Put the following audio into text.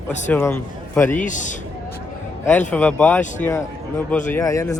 Ось вам Париж, Ейфелева башня. Ну боже, я не знаю.